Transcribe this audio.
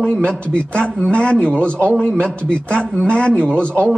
Meant to be, that manual is only meant to be, that manual is only.